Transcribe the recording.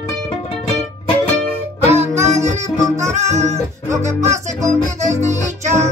A nadie le importará lo que pase con mi desdicha.